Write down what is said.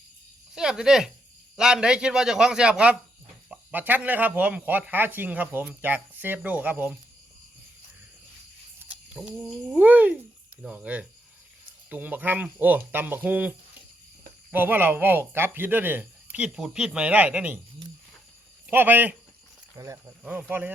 แซ่บดิเด้ร้านไหนคิดว่าเจะของแซ่บครับ บัตรชั้นเลยครับผม ขอท้าชิงครับผม จากเซฟโดครับผม โอ้ยพี่น้องเอ้ย ตุงบักฮำโอ้ตำบักฮุง บอกว่าเราเว่ากลับผิดด้วยนี่ผิดพูดผิดไม่ได้นะนี่ พ่อไป นั่นแหละ เออพ่อแล้ว